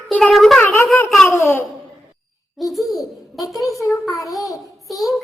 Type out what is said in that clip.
இவர் ரொம்ப அழகா இருக்காரு. விஜி, டெக்கரேஷனும் பாரு, சேம்.